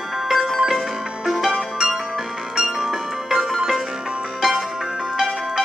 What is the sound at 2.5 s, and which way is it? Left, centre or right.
Music, centre.